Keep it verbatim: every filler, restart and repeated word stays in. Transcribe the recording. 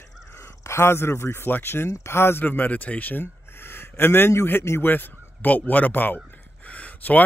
Positive reflection, positive meditation. And then you hit me with, but what about? So I